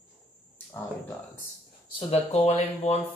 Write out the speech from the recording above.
Orbitals. So the covalent bond